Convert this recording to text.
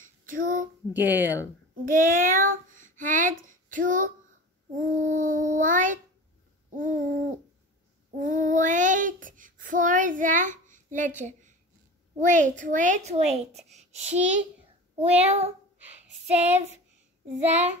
To Girl. Girl had to wait for the letter. Wait, wait, wait. She will save the.